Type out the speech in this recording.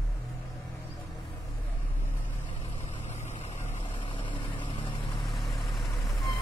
(no speech)